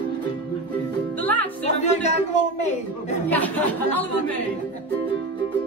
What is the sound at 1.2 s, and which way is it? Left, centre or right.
Music, centre.